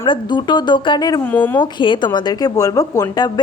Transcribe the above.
আমরা দুটো দোকানের মোমো খেয়ে তোমাদেরকে বলবো কোনটা।